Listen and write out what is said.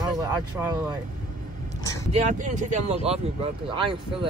I was like, I try like. Yeah, I didn't take that mug off me, bro, because I ain't feel it.